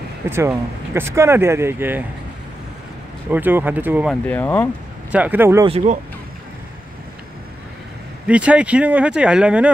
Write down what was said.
그렇죠. 그러니까 습관화돼야 돼, 이게. 오른쪽으로 반대쪽으로 오면 안 돼요. 자, 그 다음 올라오시고. 이 차의 기능을 철저히 알려면은.